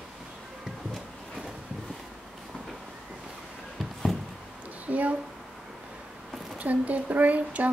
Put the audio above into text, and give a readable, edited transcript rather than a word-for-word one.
Here, 23.